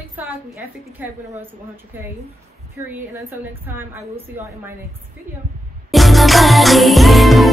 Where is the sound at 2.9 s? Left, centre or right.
Centre.